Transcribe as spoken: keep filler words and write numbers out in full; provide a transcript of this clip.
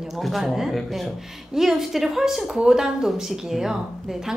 뭔가는. 그쵸. 예, 그쵸. 네. 이 음식들이 훨씬 고당도 음식이에요. 네, 당.